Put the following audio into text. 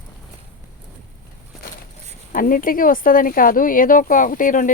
అన్నిటికీ వస్తుందని కాదు, ఏదో ఒక ఒకటి రెండు.